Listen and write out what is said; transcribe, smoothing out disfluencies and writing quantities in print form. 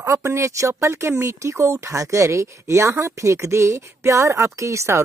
अपने चप्पल के मिट्टी को उठाकर यहाँ फेंक दे, प्यार आपके इशारों।